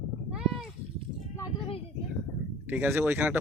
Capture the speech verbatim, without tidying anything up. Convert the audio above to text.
ঠিক আছে, ওইখানে একটা।